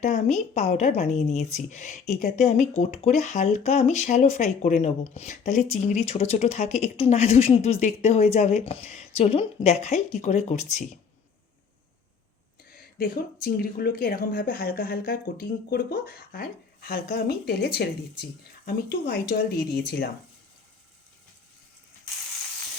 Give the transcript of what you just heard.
আমি পাউডার বানিয়ে নিয়েছি। এটাতে আমি কোট করে হালকা আমি শ্যালো ফ্রাই করে নেব। তাহলে চিংড়ি ছোট ছোট থাকে, একটু নাদুস নুদুস দেখতে হয়ে যাবে। চলুন দেখাই কি করে করছি। দেখুন, চিংড়িগুলোকে এরকমভাবে হালকা হালকা কোটিং করব আর হালকা আমি তেলে ছেড়ে দিচ্ছি। আমি একটু হোয়াইট অয়েল দিয়ে দিয়েছিলাম।